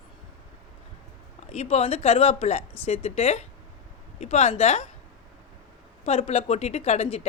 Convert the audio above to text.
இப்போ வந்து கருவேப்பிலை சேர்த்துட்டு இப்போ அந்த பருப்பில் கொட்டிட்டு கடைஞ்சிட்டேன்.